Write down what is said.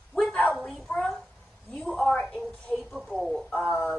Without Libra, you are incapable of